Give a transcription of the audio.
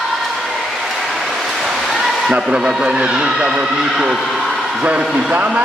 Na prowadzenie dwóch zawodników Zorki Zamość.